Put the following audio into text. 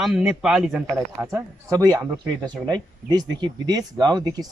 आम नेपाली जनतालाई थाहा छ, सबै हाम्रो प्रिय दर्शकलाई देशदेखि विदेश, गाउँदेखि।